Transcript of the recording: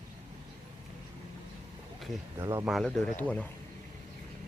โอเค เดี๋ยวเรามาแล้วเดินให้ทั่วเนาะ